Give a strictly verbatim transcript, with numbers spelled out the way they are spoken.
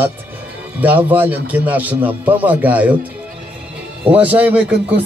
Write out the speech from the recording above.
Да, валенки наши нам помогают. Уважаемые конкурсанты,